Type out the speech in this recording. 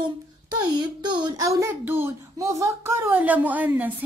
طيب دول أولاد دول مذكر ولا مؤنث؟